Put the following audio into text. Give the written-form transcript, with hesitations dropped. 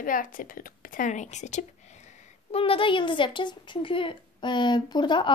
Bir artı yapıyorduk bir tane renk seçip. Bunda da yıldız yapacağız. Çünkü burada.